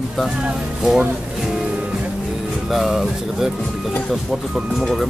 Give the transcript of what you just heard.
Con la Secretaría de Comunicación y Transportes, con el mismo gobierno.